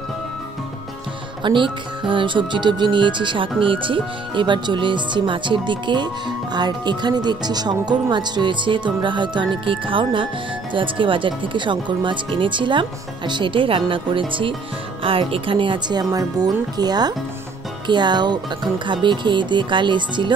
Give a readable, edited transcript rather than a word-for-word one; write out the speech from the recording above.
অনেক সবজি টবজি নিয়েছি, শাক নিয়েছি। এবার চলে এসেছি মাছের দিকে। আর এখানে দেখছি শঙ্কর মাছ রয়েছে, তোমরা হয়তো অনেকেই খাও না, তো আজকে বাজার থেকে শঙ্কর মাছ এনেছিলাম আর সেটাই রান্না করেছি। আর এখানে আছে আমার বোন কেয়া, কেয়াও এখন খাবে, খেয়ে দিয়ে কাল এসছিল।